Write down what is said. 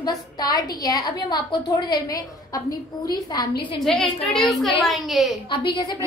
बस स्टार्ट किया है। अभी हम आपको थोड़ी देर में अपनी पूरी फैमिली से इंट्रोड्यूस करवाएंगे। अभी जैसे।